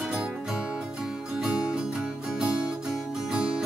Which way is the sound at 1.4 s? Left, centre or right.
Centre.